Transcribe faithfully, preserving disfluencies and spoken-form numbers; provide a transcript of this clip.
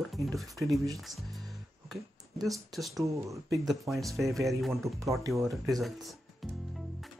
Into fifty divisions. Okay, just, just to pick the points where, where you want to plot your results.